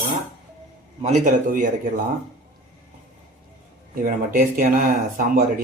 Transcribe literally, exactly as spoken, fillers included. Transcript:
மல்லித்தழை தூவி இறக்கிடலாம். இப்போ நம்ம டேஸ்டியான சாம்பார் ரெடி.